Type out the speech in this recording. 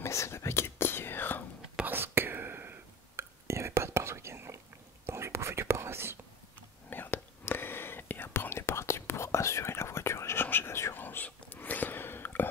Mais c'est la baguette d'hier parce que il n'y avait pas de pain ce week-end. Donc j'ai bouffé du pain rassis. Merde. Et après on est parti pour assurer la voiture. J'ai changé d'assurance.